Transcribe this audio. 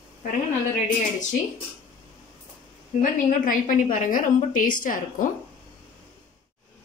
பாருங்கள், நல்லா ரெடி ஆயிடுச்சு. இந்த மாதிரி நீங்களும் ட்ரை பண்ணி பாருங்கள், ரொம்ப டேஸ்ட்டாக இருக்கும்.